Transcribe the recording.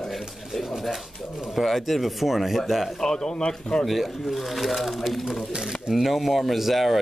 But I did it before and I hit that. Oh, don't knock the card. Yeah. No more Mazzara